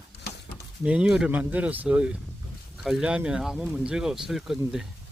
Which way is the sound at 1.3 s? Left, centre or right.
Right.